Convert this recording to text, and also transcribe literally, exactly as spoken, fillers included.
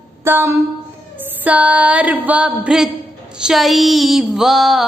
तं सर्वभृच्चैव।